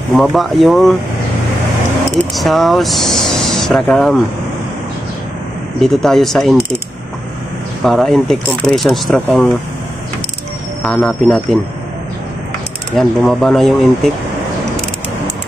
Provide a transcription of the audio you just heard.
Bumaba yung exhaust rocker arm. Dito tayo sa intake. Para intake compression stroke ang hanapin natin. Yan, bumaba na yung intake.